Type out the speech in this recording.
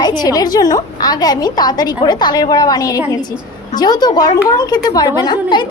তাই ছেলের জন্য আগে আমি তাড়াতাড়ি করে তালের বড়া বানিয়ে রেখেছি, যেহেতু গরম গরম খেতে পারবে না, তাই।